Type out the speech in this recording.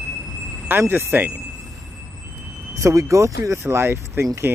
I'm just saying. So we go through this life thinking